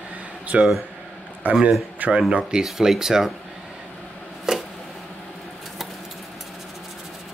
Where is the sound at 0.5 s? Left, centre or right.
Centre.